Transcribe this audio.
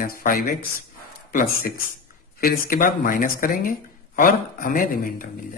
5x plus 6। फिर इसके बाद माइनस करेंगे और हमें रिमाइंडर मिल जाएगा।